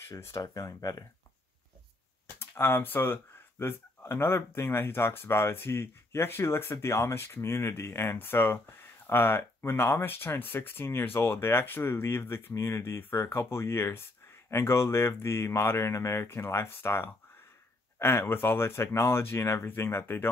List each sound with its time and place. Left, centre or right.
0.4 s speech: left
2.2 s speech: left